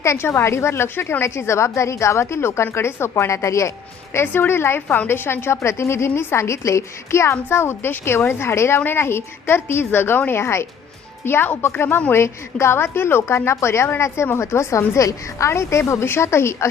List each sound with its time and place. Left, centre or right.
0.0 s a woman's voice: left
4.1 s a woman's voice: left
12.1 s a woman's voice: left